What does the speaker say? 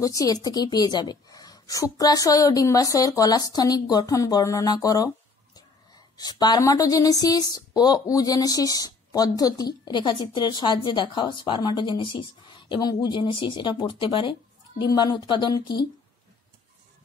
করছি এর থেকেই পেয়ে যাবে। শুক্রাশয় ও ডিম্বাশয়ের কলাস্থনিক গঠন বর্ণনা করো। স্পার্মাটোজেনেসিস ও উজেনেসিস পদ্ধতি রেখাচিত্রের সাহায্যে দেখাও। স্পার্মাটোজেনেসিস এবং উজেনেসিস এটা পড়তে পারে। ডিম্বাণু উৎপাদন কি?